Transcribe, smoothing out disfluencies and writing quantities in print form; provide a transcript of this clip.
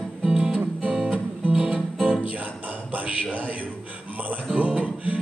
Я обожаю молоко.